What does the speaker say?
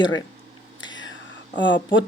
По